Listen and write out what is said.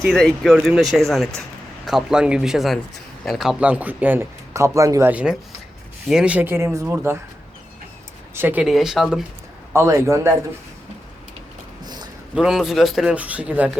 De ilk gördüğümde şey zannettim. Kaplan gibi bir şey zannettim. Yani kaplan kuş, yani kaplan güvercini. Yeni şekerimiz burada. Şekeri eş aldım. Alaya gönderdim. Durumumuzu gösterelim şu şekilde arkadaşlar.